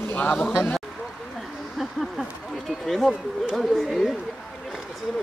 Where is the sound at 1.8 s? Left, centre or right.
Centre.